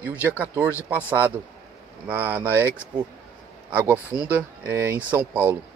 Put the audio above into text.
E o dia 14 passado, na Expo Água Funda, em São Paulo.